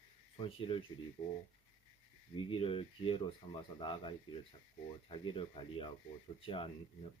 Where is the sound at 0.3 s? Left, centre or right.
Centre.